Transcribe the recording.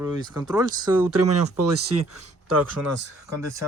Круїз-контроль з утриманням в полосі. Також у нас кондиціонер.